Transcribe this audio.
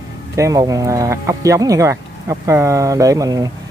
Cái mùng ốc giống nha các bạn, ốc để mình.